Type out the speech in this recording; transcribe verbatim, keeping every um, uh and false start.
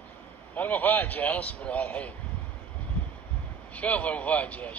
المفاجأة، اصبروا الحين، شوفوا المفاجأة.